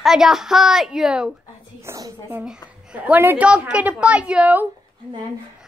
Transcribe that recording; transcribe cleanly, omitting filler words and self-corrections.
And I hurt you. I take When a dog gonna bite you. And then.